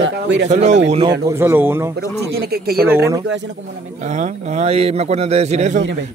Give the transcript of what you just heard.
Solo uno, solo uno. Pero sí tiene que lleve el remo y que vaya haciendo como la mentira. Ajá, y me acuerdan de decir eso.